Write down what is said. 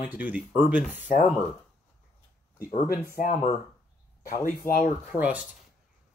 To do the Urban Farmer. The Urban Farmer cauliflower crust.